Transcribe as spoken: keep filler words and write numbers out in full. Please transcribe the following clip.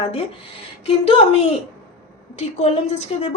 দিয়ে, কিন্তু আমি ঠিক করলাম যে আজকে দেবো।